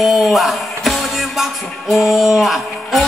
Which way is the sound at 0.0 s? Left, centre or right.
Centre.